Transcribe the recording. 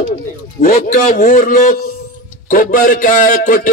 ఒక్క ఊర్లో కొబ్బరికాయ కొట్టి.